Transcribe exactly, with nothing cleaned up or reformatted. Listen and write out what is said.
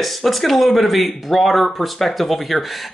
Let's get a little bit of a broader perspective over here.